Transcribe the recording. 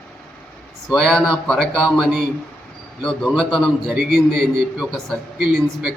స్వయాన పరకామణిలో దొంగతనం జరిగింది అని చెప్పి ఒక సర్కిల్ ఇన్స్పెక్టర్.